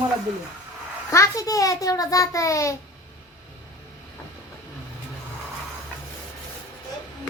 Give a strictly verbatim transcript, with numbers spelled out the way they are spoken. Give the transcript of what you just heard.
मला दिले. खा किती आहे तेवढं जात आहे.